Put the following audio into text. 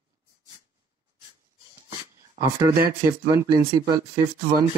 After that, fifth one principle.